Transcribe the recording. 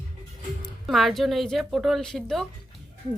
মার জন্য এই যে পটল সিদ্ধ।